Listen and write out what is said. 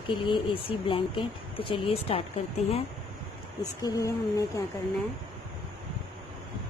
के लिए AC blanket. तो चलिए स्टार्ट करते हैं। इसके लिए हमने क्या करना है,